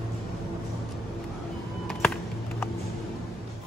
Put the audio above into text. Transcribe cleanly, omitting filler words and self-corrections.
(no speech)